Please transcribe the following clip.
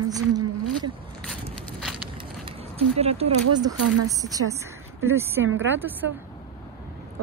Зимнему морю. Температура воздуха у нас сейчас плюс 7 градусов.